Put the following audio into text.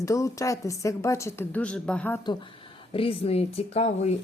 Долучайтеся, як бачите, дуже багато різної цікавої.